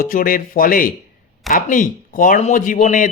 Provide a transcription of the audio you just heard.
গোচরের ফলে আপনি কর্মজীবনে।